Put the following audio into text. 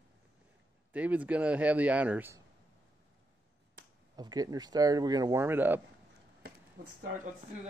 David's going to have the honors of getting her started. We're going to warm it up. Let's start. Let's do